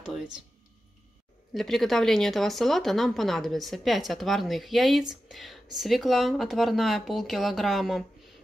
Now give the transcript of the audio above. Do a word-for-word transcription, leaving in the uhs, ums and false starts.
Готовить. Для приготовления этого салата нам понадобится пять отварных яиц, свекла отварная полкилограмма,